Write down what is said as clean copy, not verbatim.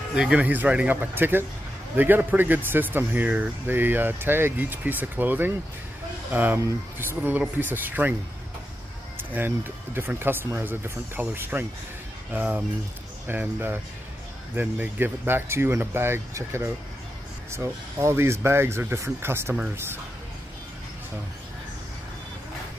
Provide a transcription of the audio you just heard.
He's writing up a ticket. They got a pretty good system here. They tag each piece of clothing just with a little piece of string, and a different customer has a different color string. And then they give it back to you in a bag. Check it out. So all these bags are different customers. So.